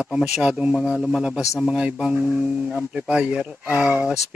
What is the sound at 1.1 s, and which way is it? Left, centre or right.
Speech, centre.